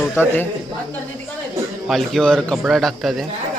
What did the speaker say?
होता ते पालखीवर कपडा टाकतात ते.